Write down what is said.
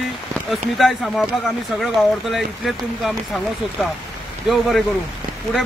अस्मिताय सांबाळपाक आमी सगळे वावरतले, इतलेच तुमकां आमी सांगूंक सोदता. देव बरें करूं. फुडें.